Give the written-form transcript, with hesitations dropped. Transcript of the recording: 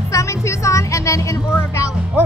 Some in Tucson and then in Oro Valley.